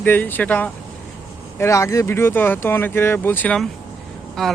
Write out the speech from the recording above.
দেই, সেটা এর আগে ভিডিও তো হয়তো অনেকে বলছিলাম। আর।